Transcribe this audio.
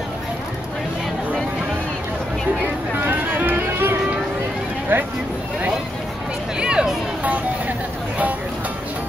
Thank you. Thank you.